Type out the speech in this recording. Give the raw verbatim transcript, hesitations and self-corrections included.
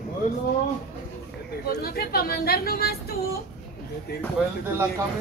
Bueno. Pues no que para mandar nomás tú. Fue el de la camioneta.